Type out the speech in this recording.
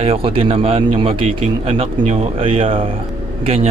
Ayoko din naman yung magiging anak nyo ay ganyan.